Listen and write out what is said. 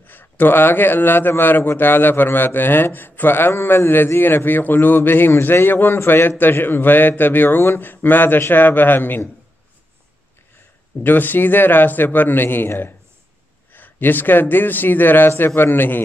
तो आगे अल्लाह तबारक व तआला फरमाते हैं, फ़अम्मल्लज़ीन फ़ी क़ुलूबिहिम ज़ैग़ुन फ़यत्तबिऊन मा तशाबह मिन। जो सीधे रास्ते पर नहीं है, जिसका दिल सीधे रास्ते पर नहीं।